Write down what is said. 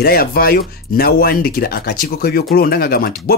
Era yavaayo n'awandikira akakiiko k'ebyokulonda ng'agamba nti.